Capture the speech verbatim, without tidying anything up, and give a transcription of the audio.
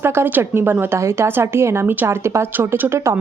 प्रकारे चटणी बनवत आहे. त्यासाठी आहे ना मी चार ते पाच छोटे छोटे टोमॅटो.